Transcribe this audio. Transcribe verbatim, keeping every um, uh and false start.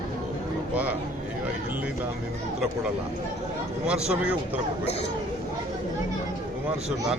ನೋಡಪ್ಪ, ಈಗ ಇಲ್ಲಿ ನಾನು ನಿನ್ಗೆ ಉತ್ತರ ಕೊಡಲ್ಲ, ಕುಮಾರಸ್ವಾಮಿಗೆ ಉತ್ತರ ಕೊಡಬೇಕು. ಕುಮಾರಸ್ವಾಮಿ ನಾನು.